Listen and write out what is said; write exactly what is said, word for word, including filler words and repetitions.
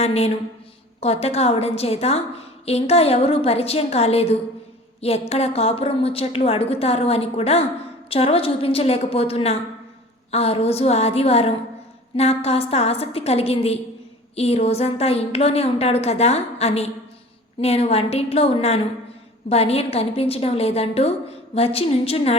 నేను కొత్త కావడం చేత ఇంకా ఎవరూ పరిచయం కాలేదు. ఎక్కడ కాపురం ముచ్చట్లు అడుగుతారో అని కూడా చొరవ చూపించలేకపోతున్నా. ఆ రోజు ఆదివారం. నాకు కాస్త ఆసక్తి కలిగింది, ఈ రోజంతా ఇంట్లోనే ఉంటాడు కదా అని. నేను వంటింట్లో ఉన్నాను. బనియన్ కనిపించడం లేదంటూ వచ్చి నుంచున్నాడు.